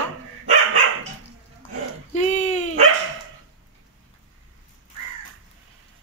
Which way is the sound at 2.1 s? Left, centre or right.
Centre.